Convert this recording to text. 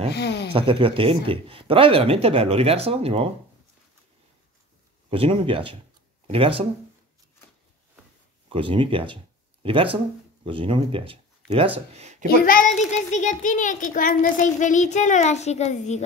State più attenti. Però è veramente bello. Riversalo di nuovo. Così non mi piace. Riversalo. Così mi piace. Riversalo. Così non mi piace. Riversa. Che poi... Il bello di questi gattini è che quando sei felice lo lasci così.